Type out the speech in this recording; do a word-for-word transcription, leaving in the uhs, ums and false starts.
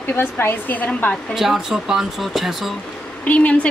आपके पास प्राइस की अगर हम बात करें तो चार सौ, पाँच सौ, छः सौ। प्रीमियम से।